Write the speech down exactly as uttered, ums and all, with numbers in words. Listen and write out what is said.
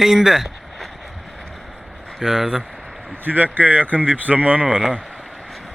İndi. Gördüm. İki dakikaya yakın dip zamanı var ha.